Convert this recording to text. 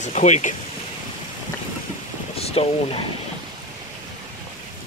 A quake. A stone.